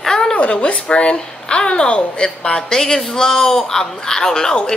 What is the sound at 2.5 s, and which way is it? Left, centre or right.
Speech, centre.